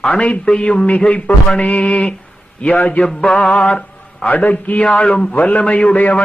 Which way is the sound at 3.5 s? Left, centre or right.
Centre.